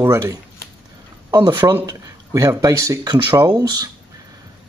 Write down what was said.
Already. On the front we have basic controls.